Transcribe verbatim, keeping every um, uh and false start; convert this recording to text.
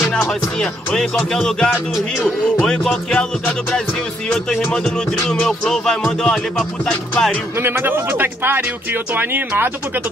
Na Rocinha, ou em qualquer lugar do Rio, ou em qualquer lugar do Brasil. Se eu tô rimando no drill, meu flow vai mandar olhar pra puta que pariu. Não me manda pra puta que pariu, que eu tô animado porque eu tô.